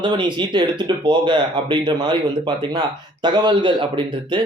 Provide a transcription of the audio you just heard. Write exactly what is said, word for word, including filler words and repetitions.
நீ சீட்டை எடுத்துட்டு போக அப்படின்ற மாதிரி வந்து பார்த்தீங்கன்னா தகவல்கள் அப்படின்றது.